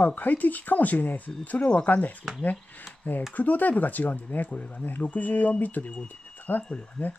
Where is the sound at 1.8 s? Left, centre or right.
Left.